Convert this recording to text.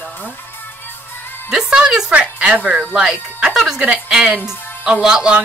This song is forever. Like, I thought it was gonna end a lot longer.